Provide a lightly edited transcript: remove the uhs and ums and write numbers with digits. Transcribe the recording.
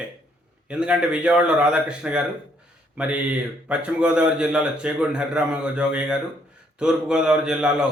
ఎందుకంటే విజయవాడలో రాధాకృష్ణ గారు, మరి పశ్చిమ గోదావరి జిల్లాలో చేగొండి హరిరామ జోగయ్య గారు, తూర్పుగోదావరి జిల్లాలో